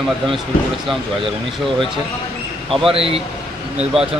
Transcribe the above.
মাধ্যমে শুরু করেছিলাম, 2019-এও হয়েছে। আবার এই নির্বাচন।